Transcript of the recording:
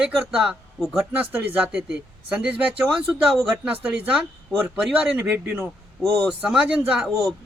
कार्यकर्ता वो घटनास्थळी जाते ते। संदेश भिया चव्हाण सुद्धा वो घटनास्थळी जान ओर परिवारेन भेट दिनो, वो समाजेन, वो